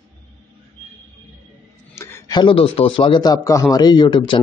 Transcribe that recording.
Hello दोस्तों, स्वागत है आपका हमारे यूट्यूब चैनल।